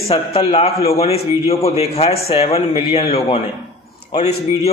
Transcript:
70 लाख लोगों ने इस वीडियो को देखा है, 7 मिलियन लोगों ने। और इस वीडियो